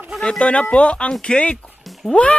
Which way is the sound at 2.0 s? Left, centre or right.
Centre.